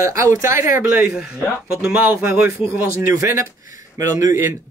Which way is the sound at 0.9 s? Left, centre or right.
Centre.